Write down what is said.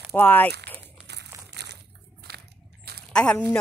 Like, I have no